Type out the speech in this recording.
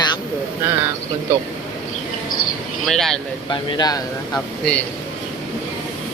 น้ำอยู่นะฮะฝนตก ไม่ได้เลยไปไม่ได้นะครับ นี่